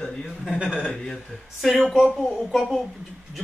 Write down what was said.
Ali, não. Seria o copo de